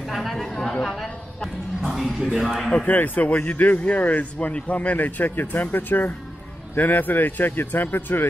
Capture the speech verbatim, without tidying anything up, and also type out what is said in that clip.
Okay, so what you do here is when you come in, they check your temperature. Then after they check your temperature, they